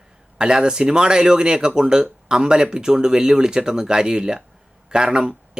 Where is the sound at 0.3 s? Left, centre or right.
Centre.